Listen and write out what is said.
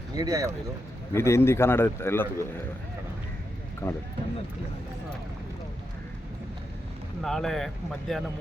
Media ಯಾವುದು? ಇದು ಹಿಂದಿ, ಕನ್ನಡ ಎಲ್ಲ ಕನ್ನಡ. ನಾಳೆ ಮಧ್ಯಾಹ್ನ.